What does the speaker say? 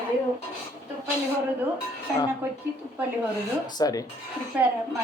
ತುಪ್ಪಲ್ಲಿ ಹುರಿದು, ಸಣ್ಣ ಕೊಚ್ಚಿ ತುಪ್ಪಲ್ಲಿ ಹುರಿದು ಪ್ರಿಪೇರ್.